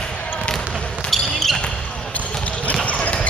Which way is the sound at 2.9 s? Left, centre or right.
Left.